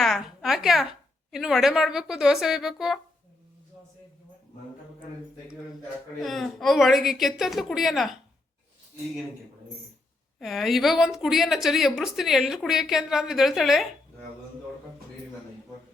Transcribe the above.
ಹಾಕ್ಯಾ, ಇನ್ನು ವಡೆ ಮಾಡಬೇಕು, ದೋಸೆ ಒಯ್ಬೇಕು. ಅವು ಒಳಗೆ ಕೆತ್ತತ್ಲು ಕುಡಿಯೋಣ. ಇವಾಗ ಒಂದು ಕುಡಿಯೋಣ, ಚಳಿ ಎಬ್ರಿಸ್ತೀನಿ. ಎಳ್ನೀರು ಕುಡಿಯೋಕೆ ಅಂದ್ರೆ ಎದ್ದೇಳ್ತಾಳೆ. ಅದೊಂದು ಹೊಡ್ಕೊಂಡು ಕುಡೀರಿ, ನಾನು.